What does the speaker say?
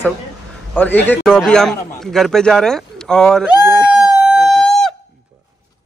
सब। और एक एक तो अभी हम घर पे जा रहे हैं और ये।